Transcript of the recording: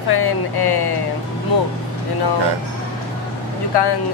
Different mood, you know. Okay. You can.